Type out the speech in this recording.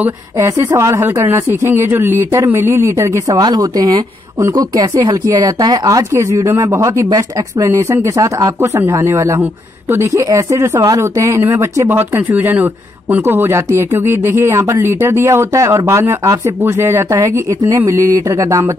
ऐसे सवाल हल करना सीखेंगे जो लीटर मिलीलीटर के सवाल होते हैं उनको कैसे हल किया जाता है। आज के इस वीडियो में बहुत ही बेस्ट एक्सप्लेनेशन के साथ आपको समझाने वाला हूं। तो देखिए ऐसे जो सवाल होते हैं इनमें बच्चे बहुत कंफ्यूजन उनको हो जाती है, क्योंकि देखिए यहाँ पर लीटर दिया होता है और बाद में आपसे पूछ लिया जाता है कि इतने मिलीलीटर का दाम।